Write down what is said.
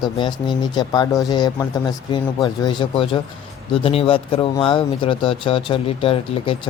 તો ભેંસની નીચે પાડો છે, એ પણ તમે સ્ક્રીન ઉપર જોઈ શકો છો. દૂધની વાત કરવામાં આવે મિત્રો, તો 6-6 લીટર એટલે કે 6.